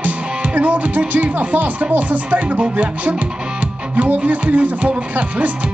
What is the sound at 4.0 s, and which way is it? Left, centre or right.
Speech, right.